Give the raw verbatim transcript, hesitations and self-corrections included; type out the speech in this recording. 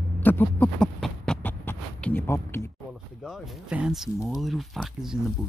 Pop, pop, pop, pop, pop, pop. Can you pop? Can you Want us to go now? Found some more little fuckers in the bush.